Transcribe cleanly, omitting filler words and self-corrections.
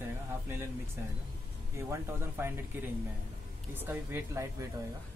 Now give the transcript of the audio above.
आएगा, half linen mix आएगा। ये 1500 की रेंज में आएगा। इसका भी wait light weight होएगा।